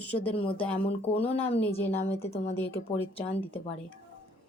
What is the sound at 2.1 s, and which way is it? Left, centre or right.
Speech, centre.